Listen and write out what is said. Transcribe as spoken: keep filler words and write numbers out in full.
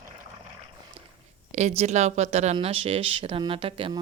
এই যে লাউ পাতা রান্না শেষ। রান্নাটা কেমন?